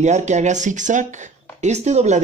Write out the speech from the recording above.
Que haga zigzag. Este dobladillo.